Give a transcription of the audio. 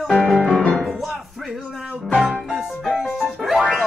What a thrill now, goodness gracious, great.